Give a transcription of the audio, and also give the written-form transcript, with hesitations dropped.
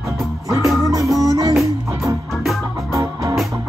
Free government money.